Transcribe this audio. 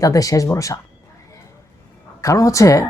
তাদের শেষ ভরসা। কারণ হচ্ছে